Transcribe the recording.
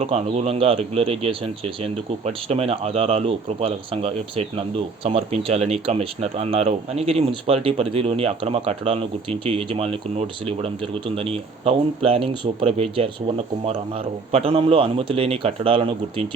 అనుగుణంగా రెగ్యులరైజేషన్ చేసేందుకు పటిష్టమైన ఆధారాలు పురపాలక సంఘ వెబ్సైట్ నందు సమర్పించాలని కమిషనర్ అన్నారు. కనిగిరి మున్సిపాలిటీ పరిధిలోని అక్రమ కట్టడాలను గుర్తించి యజమానులకు నోటీసులు ఇవ్వడం జరుగుతుందని town planning supervisor Suvarnakumar అన్నారు. పట్టణంలో అనుమతి లేని కట్టడాలను గుర్తించి.